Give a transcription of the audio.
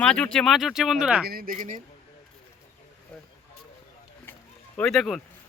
মাছ উঠছে, মাছ উঠছে বন্ধুরা। দেখে নিন, দেখে নিন। ওই দেখুন।